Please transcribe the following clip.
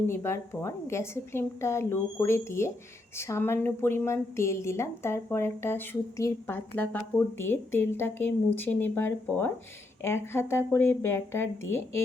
নেবার পর গ্যাসের ফ্লেমটা লো করে দিয়ে সামান্য পরিমাণ তেল দিলাম। তারপর একটা সুতির পাতলা কাপড় দিয়ে তেলটাকে মুছে নেবার পর এক হাতা করে ব্যাটার দিয়ে।